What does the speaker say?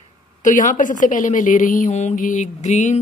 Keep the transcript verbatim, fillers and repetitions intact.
तो यहाँ पर सबसे पहले मैं ले रही हूँ ये ग्रीन।